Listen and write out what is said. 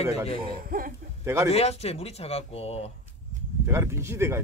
해가지고 대가리 뇌하수체에 물이 차갖고. 대가리 빈시대가.